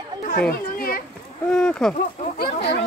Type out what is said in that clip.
Kha.